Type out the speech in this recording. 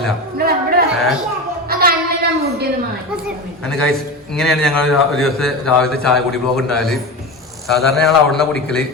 അങ്ങനെ ഗൈസ്, ഇങ്ങനെയാണ് ഞങ്ങൾ ഒരു ദിവസം രാവിലത്തെ ചായ കുടി ബ്ലോഗ് ഉണ്ടായാല്. സാധാരണ ഞങ്ങൾ അവിടെ കുടിക്കല്.